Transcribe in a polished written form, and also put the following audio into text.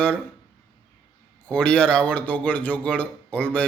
Khodiyar, Avad, તોગડ, Jogad, હોલબાઈ.